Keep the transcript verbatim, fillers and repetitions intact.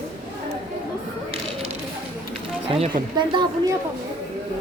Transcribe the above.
Sen yap hadi. Ben daha bunu yapamıyorum.